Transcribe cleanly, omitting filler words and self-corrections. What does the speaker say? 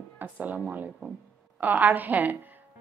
আসসালামু আলাইকুম। আর হ্যাঁ,